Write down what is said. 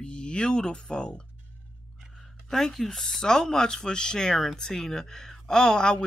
Beautiful. Thank you so much for sharing, Tina. Oh, I